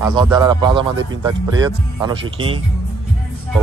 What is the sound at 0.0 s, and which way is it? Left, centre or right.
Speech, centre.